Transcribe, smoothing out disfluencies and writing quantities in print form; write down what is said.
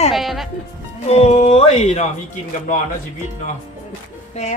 ไปแล้ว โอ้ยเนาะมีกินกับนอนเนาะชีวิตเนาะ แปล